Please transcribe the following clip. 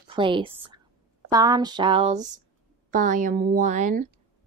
Place Bombshells, Volume 1.